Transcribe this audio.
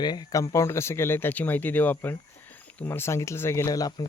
Compound कसं केलं आहे त्याची माहिती देऊ आपण. तुम्हाला सांगितलंच आहे गेल्या वेळेला आपण.